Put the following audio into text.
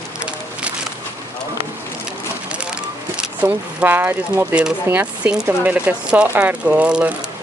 São vários modelos. Tem assim também, que é só argola.